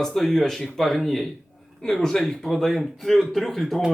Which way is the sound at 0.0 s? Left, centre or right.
Centre.